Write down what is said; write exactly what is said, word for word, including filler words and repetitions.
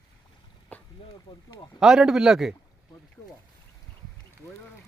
ആ രണ്ട് പില്ലാക്ക്.